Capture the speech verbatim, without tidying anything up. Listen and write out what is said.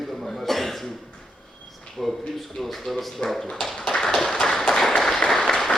Відома мешканців Богопільського старостату.